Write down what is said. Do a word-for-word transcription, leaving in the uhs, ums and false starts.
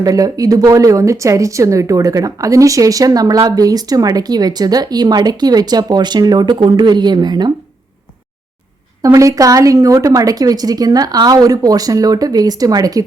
ഉണ്ടല്ലോ, ഇതുപോലെ ഒന്ന് ചരിച്ചൊന്ന് ഇട്ട് കൊടുക്കണം. അതിനുശേഷം നമ്മൾ ആ വേസ്റ്റ് മടക്കി വെച്ചത് ഈ മടക്കി വെച്ച പോർഷനിലോട്ട് കൊണ്ടുവരികയും വേണം. നമ്മൾ ഈ കാലിങ്ങോട്ട് മടക്കി വെച്ചിരിക്കുന്ന ആ ഒരു പോർഷനിലോട്ട് വേസ്റ്റ് മടക്കി.